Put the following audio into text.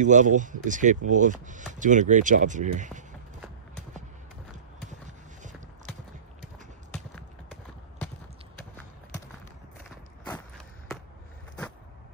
Level is capable of doing a great job through here.